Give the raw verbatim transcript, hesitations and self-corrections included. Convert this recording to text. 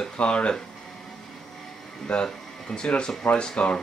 A car that, that I consider a surprise car.